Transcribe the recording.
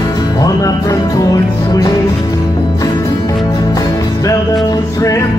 On my front porch swing. Smell those shrimp.